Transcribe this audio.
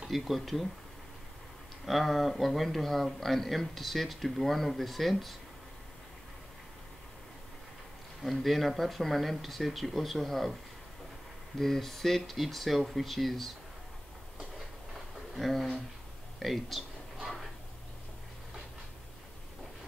Equal to, we're going to have an empty set to be one of the sets, and then apart from an empty set, you also have the set itself, which is 8.